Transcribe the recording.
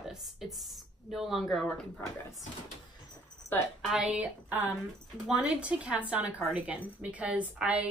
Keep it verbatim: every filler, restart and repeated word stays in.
This. It's no longer a work in progress. But I um, wanted to cast on a cardigan because I